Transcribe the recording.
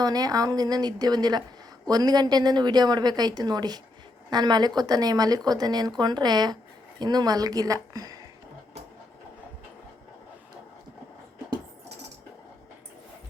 ಅವನಿಗೆ ಇನ್ನೂ ನಿದ್ದೆ ಬಂದಿಲ್ಲ. 1 ಗಂಟೆಯಿಂದನೂ ವೀಡಿಯೋ ಮಾಡಬೇಕಾಯ್ತು ನೋಡಿ. ನಾನು ಮಲಿಕೋತಾನೆ ಮಲಿಕೋತಾನೆ ಅಂದ್ಕೊಂಡ್ರೆ ಇನ್ನೂ ಮಲಗಿಲ್ಲ.